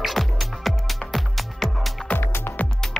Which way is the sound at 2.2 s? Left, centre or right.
Left.